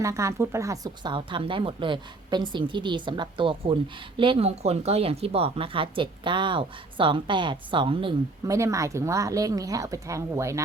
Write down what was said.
อังคารพุธพฤหัสศุกร์เสาร์ทำได้หมดเลย เป็นสิ่งที่ดีสำหรับตัวคุณ เลขมงคลก็อย่างที่บอกนะคะ 79 28 21 ไม่ได้หมายถึงว่าเลขนี้ให้เอาไปแทงหวยนะ